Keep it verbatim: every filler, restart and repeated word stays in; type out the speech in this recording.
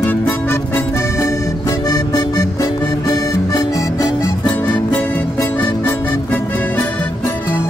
(no speech)